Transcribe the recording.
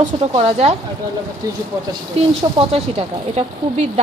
ছোট করা যায়। এটা হলো আপনার 385 টাকা। 385 টাকা। এটা খুবই।